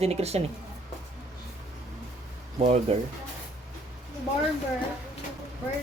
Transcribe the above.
Ni Christian eh. Burger. Burger.